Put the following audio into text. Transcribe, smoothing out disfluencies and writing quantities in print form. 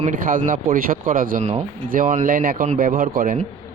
জমির খাজনা পরিশোধ করার জন্য যে অনলাইন অ্যাকাউন্ট ব্যবহার করেন।